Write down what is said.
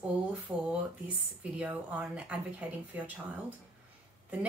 All for this video on advocating for your child. The